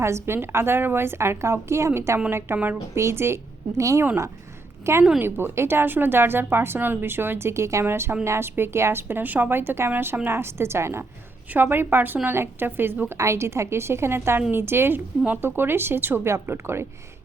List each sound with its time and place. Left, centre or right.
0.0 s a woman's voice: right
13.1 s a woman's voice: right